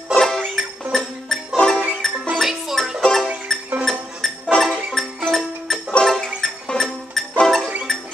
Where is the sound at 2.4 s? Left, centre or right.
Centre.